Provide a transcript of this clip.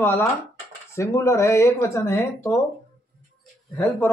वाला सिंगुलर है, एक वचन है, तो हेल्पर।